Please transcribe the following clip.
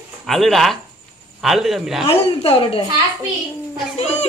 அழுடா, அழுது கம்மிடா. அழுது அவரோட. ஹாப்பி.